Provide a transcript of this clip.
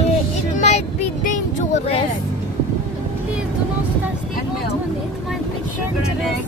It might be dangerous. Please do not touch the button. It might be dangerous.